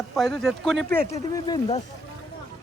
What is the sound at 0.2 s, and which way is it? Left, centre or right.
Speech, centre.